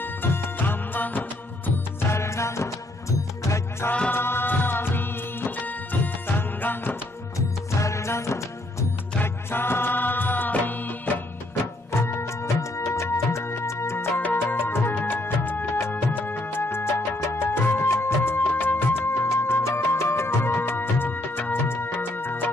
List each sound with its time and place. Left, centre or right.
0.0 s music: left
2.0 s music: left
4.1 s music: left
7.3 s music: left
9.2 s music: left
11.9 s music: left